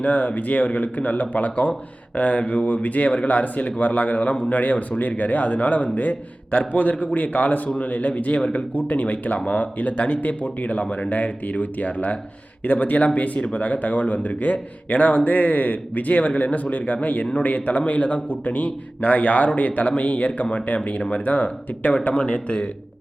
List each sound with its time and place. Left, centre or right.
0.0 s speech: left
8.4 s speech: left
8.7 s speech: left